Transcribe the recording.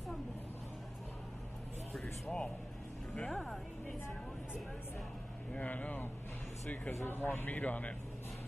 It's pretty small. Yeah, it is more expensive. Yeah, I know. You see, because there's more meat on it.